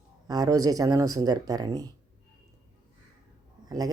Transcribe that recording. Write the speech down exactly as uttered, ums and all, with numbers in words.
ఆ రోజే చందనోత్సవం జరుపుతారని. అలాగే.